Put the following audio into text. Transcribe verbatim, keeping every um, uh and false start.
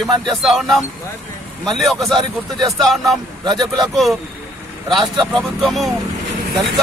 Demand చేస్తా ఉన్నాం. మళ్ళీ ఒకసారి గుర్తు చేస్తా ఉన్నాం, రజకులకు రాష్ట్ర ప్రభుత్వము దళిత.